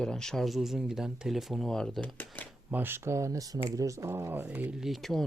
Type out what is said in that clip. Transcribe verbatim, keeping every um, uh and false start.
Gören, şarjı uzun giden telefonu vardı. Başka ne sunabiliriz? Aa, elli iki on.